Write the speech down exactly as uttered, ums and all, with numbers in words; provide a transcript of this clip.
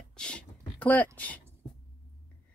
Clutch.